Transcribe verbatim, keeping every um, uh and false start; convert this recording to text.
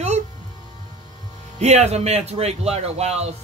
Dude. He has a manta ray glider. Wow.